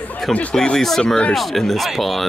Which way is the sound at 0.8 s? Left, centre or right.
Centre.